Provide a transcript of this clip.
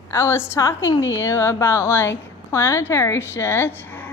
I was talking to you about, like, planetary shit.